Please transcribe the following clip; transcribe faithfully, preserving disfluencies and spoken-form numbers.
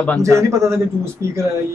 मुझे ये नहीं पता था कि जूस पी कर आया।